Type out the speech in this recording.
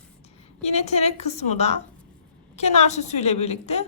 Yine terek kısmı da kenar süsüyle birlikte.